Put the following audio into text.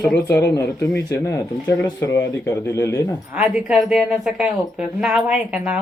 सर्व चालवणार तुम्हीच आहे ना, तुमच्याकडेच सर्व अधिकार दिलेले आहे ना. अधिकार देण्याचा काय उपयोग? नाव आहे का नाव?